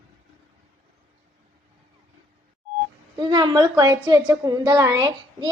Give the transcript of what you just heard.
ഇത് നമ്മൾ കുഴച്ച് വെച്ച കൂന്തളാണ്. ഇത്.